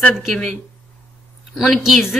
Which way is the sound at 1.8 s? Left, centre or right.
Centre.